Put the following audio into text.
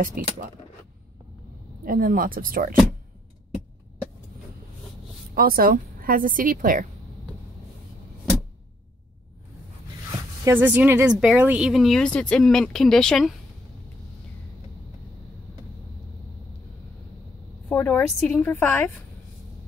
USB slot. And then lots of storage. Also has a CD player. Because this unit is barely even used, it's in mint condition. 4 doors, seating for 5.